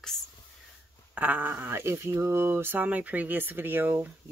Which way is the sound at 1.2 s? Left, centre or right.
Right.